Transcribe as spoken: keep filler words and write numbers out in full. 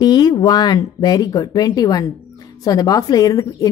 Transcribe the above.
One. Very good, twenty one. So அந்த பாக்ஸில் இருந்து.